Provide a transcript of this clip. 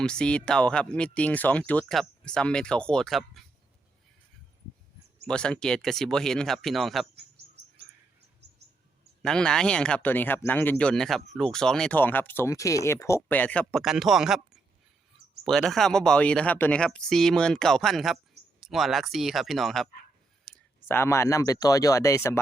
สี่เต้าครับ มีติ่งสองจุดครับ ส่ำเม็ดข้าวโพดครับ บ่สังเกตก็สิบ่เห็นครับพี่น้องครับ หนังหนาแฮงครับตัวนี้ครับ หนังย่นๆ นะครับ ลูกสองในท้องครับ สม KF68 ครับ ประกันท้องครับ เปิดราคาเบาๆ อีกนะครับ ตัวนี้ครับ 49,000 ครับ งัวหลักสี่ครับพี่น้องครับ สามารถนำไปต่อยอดได้สบาย